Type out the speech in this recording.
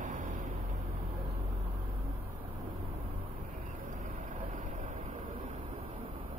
(no speech)